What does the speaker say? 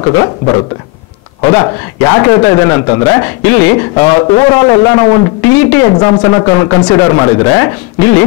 ಬರುತ್ತೆ. ಹೌದಾ? ಯಾಕೆ ಹೇಳ್ತಾ ಇದ್ದೇನೆ ಅಂತಂದ್ರೆ ಇಲ್ಲಿ ಓವರ್ ಆಲ್ ಎಲ್ಲ ನಾವು ಒಂದು TET exams ಅನ್ನ ಕನ್ಸಿಡರ್ ಮಾಡಿದ್ರೆ ಇಲ್ಲಿ.